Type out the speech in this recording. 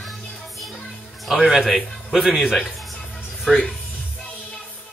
Are we ready? With the music. 3.